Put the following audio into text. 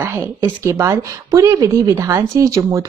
है। इसके बाद पूरे विधि विधान से जुम्मू।